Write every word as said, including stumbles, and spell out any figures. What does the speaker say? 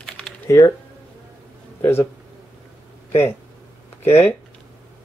Here, there's a pin. Okay.